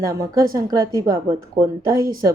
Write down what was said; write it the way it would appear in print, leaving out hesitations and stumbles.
मकर संक्रांतीबाबत कोणताही.